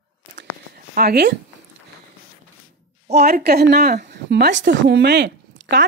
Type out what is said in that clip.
आगे, और कहना मस्त हूँ मैं का।